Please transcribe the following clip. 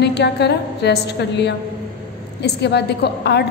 क्या करा, रेस्ट कर लिया। इसके बाद देखो 8।